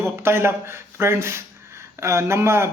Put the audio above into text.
ಒಪ್ತಾ ಇಲ್ಲ ಫ್ರೆಂಡ್ಸ್. ನಮ್ಮ.